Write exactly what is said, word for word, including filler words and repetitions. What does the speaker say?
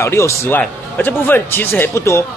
六十万，而这部分其实还不多。